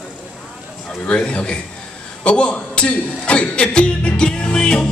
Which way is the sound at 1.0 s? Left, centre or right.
Left.